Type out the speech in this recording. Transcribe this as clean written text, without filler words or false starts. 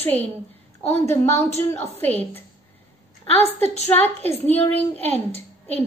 Train on the Mountain of Faith. As the track is nearing end in